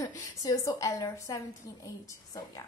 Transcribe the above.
She was so elder, 17 age. So yeah.